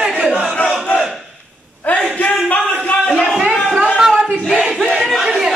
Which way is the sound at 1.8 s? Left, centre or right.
Left.